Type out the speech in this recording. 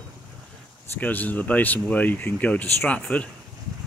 This goes into the basin where you can go to Stratford.